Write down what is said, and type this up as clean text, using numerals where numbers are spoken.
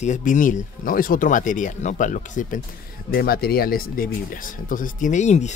Es vinil, ¿no? Es otro material, ¿no? Para los que sepan de materiales de Biblias. Entonces tiene índice.